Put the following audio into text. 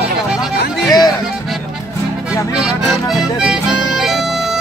Mi amigo me va a traer una anestesia.